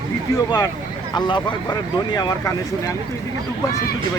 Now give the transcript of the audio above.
দ্বিতীয়বার আল্লাহু আকবারের ধ্বনি আমার কানে শুনে আমি তো এদিকে ঢুকবার সুযোগই পাই।